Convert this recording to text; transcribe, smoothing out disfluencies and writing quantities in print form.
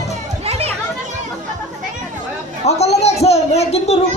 সকলে দেখছেন কিন্তু।